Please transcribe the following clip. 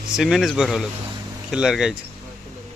सिमेनच भरवलं होतं खिल्लार गाईचं.